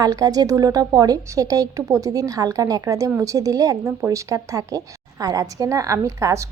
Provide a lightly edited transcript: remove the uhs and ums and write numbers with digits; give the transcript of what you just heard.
হালকা যে ধুলোটা পড়ে সেটা একটু প্রতিদিন হালকা ন্যাকড়া দিয়ে মুছে দিলে একদম পরিষ্কার থাকে। আর আজকে না আমি কাজ